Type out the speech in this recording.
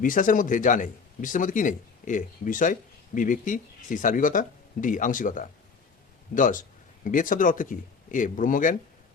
বিশ্বাসের মধ্যে যা নেই। বিশ্বাসের মধ্যে কী নেই? এ বিষয়, বি ব্যক্তি, সি সার্বিকতা, ডি আংশিকতা। 10, বেদ শব্দের অর্থ কী? এ ব্রহ্মজ্ঞান।